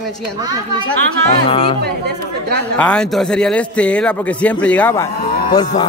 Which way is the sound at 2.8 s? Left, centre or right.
Centre.